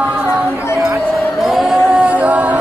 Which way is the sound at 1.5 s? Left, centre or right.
Centre.